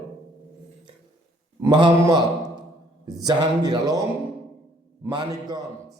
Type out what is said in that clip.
Mohammad Jahangir Alam, Manikganj.